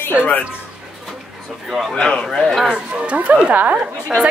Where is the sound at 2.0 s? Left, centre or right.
Centre.